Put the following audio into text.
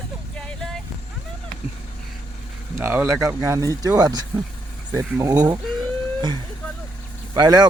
เอาแล้วครับงานนี้จวด เสร็จหมู ไปแล้ว